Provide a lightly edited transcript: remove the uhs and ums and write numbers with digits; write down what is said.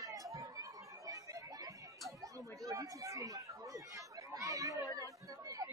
Oh my God, you should see him up close. Oh, Lord,